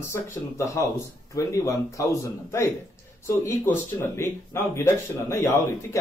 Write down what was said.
Construction of the house 21,000 ಅಂತ ಇದೆ. So ಈ ಕ್ವಶನ್ ಅಲ್ಲಿ ನಾವು ಡಿಡಕ್ಷನ್ ಅನ್ನ ಯಾವ ರೀತಿ